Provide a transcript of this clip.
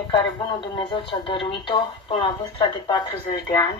Pe care Bunul Dumnezeu ți-a dăruit-o până la vârsta de 40 de ani.